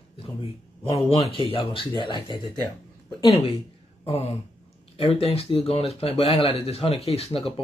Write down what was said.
It's gonna be 101K. Y'all gonna see that like that, that. But anyway, everything's still going as planned. But I ain't gonna lie, this 100K snuck up